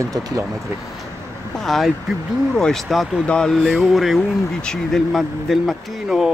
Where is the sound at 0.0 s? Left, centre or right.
Right.